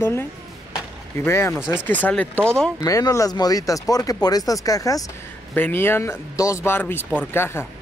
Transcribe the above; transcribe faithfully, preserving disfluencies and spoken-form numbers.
Y vean, o sea, es que sale todo menos las moditas, porque por estas cajas venían dos Barbies por caja.